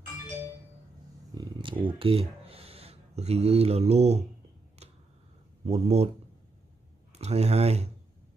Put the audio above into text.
Ok. Khi ghi là lô 11 22.